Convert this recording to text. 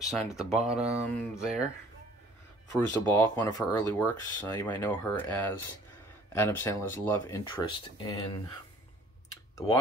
Signed at the bottom there. Fairuza Balk, one of her early works. You might know her as Adam Sandler's love interest in The